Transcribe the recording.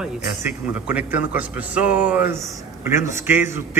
É assim que muda, conectando com as pessoas, olhando os cases, o